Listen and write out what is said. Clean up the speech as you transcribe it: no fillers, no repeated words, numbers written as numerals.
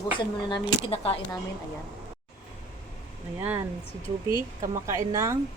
Ubusan muna namin yung kinakain namin. Ayan. Ayan, si Juby, kumakain ng